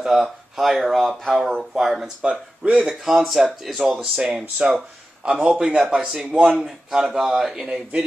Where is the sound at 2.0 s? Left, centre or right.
Centre.